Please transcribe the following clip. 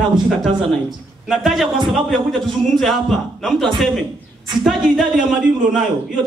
Kushika Tanzanite. Nataja kwa sababu ya kuja tuzungumze hapa na mtu aseme, sitaji idadi ya madini mlionayo. Hiyo.